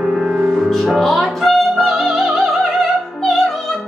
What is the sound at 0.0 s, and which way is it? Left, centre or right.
Music, centre.